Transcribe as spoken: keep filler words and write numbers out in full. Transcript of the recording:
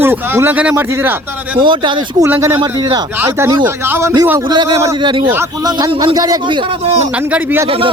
ಉಲ್ಲಂಘನೆ ಮಾಡ್ತಿದ್ದೀರಾ. ಕೋರ್ಟ್ ಆದೇಶಕ್ಕೂ ಉಲ್ಲಂಘನೆ ಮಾಡ್ತಿದ್ದೀರಾ, ಆಯ್ತಾ? ನೀವು ನೀವು ಉಲ್ಲಂಘನೆ ಮಾಡ್ತಿದ್ದೀರಾ ನೀವು. ನನ್ನ ನನ್ನ ಗಾಡಿ ಯಾಕೆ ಬೀಗ ನನ್ನ ಗಾಡಿ ಬೀಗ ಹಾಕಿದ್ದಾರೆ?